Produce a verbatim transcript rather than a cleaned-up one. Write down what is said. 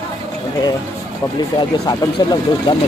અને પબ્લિક આજે સાતમ છે એટલે બધું.